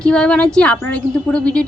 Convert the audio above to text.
কীভাবে বানাচ্ছি আপনারা কিন্তু পুরো ভিডিওটি।